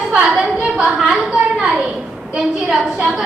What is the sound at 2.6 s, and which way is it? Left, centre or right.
Speech, centre.